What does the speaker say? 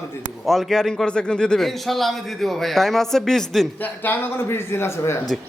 দিয়ে দিব। All caring খরচ একদম দিয়ে দেবেন? ইনশাল্লাহ আমি দিয়ে দেবো ভাইয়া। টাইম আছে 20 দিন। টাইম এখনো 20 দিন আছে ভাইয়া। জি।